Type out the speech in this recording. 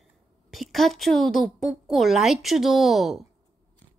피카츄도 뽑고 라이츄도.